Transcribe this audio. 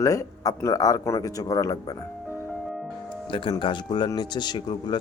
আপনার আর কোনো কিছু করা লাগবে না। দেখেন ঘাসগুলোর নিচে শিকড়গুলো।